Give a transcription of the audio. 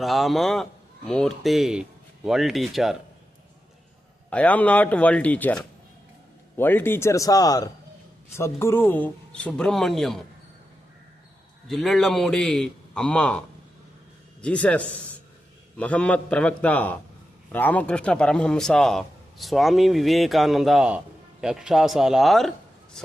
Ramamurthy, world teacher. I am not world teacher. World teachers are Sadhguru Subrahmanyam, Jillellamudi Amma, Jesus, Muhammad ప్రవక్త, రామకృష్ణ పరమహంస, స్వామి వివేకానంద, యక్షాసాలార్.